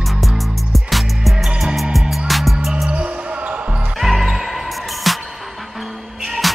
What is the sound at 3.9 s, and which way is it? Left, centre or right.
Music, centre.